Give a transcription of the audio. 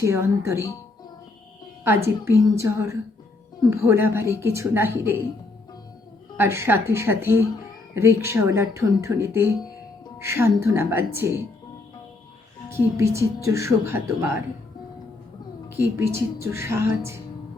অন্তরে, আজি পিঞ্জর ভোলাবারে কিছু নাহি রে। আর সাথে সাথে রিক্সাওয়ালার ঠুনঠুনিতে সান্ত্বনা বাজছে, কি বিচিত্র শোভা তোমার, কি বিচিত্র সাজ।